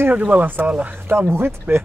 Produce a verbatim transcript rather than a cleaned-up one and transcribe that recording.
De balançar lá, tá muito perto.